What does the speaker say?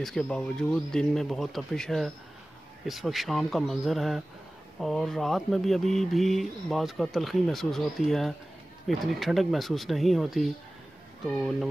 इसके बावजूद दिन में बहुत तपिश है। इस वक्त शाम का मंज़र है और रात में भी अभी भी बाज़ का तलख़ी महसूस होती है, इतनी ठंडक महसूस नहीं होती। तो।